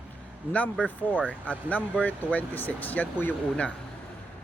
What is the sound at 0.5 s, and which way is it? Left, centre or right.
Speech, left.